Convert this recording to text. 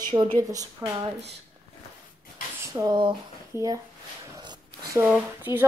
Showed you the surprise. So yeah. So these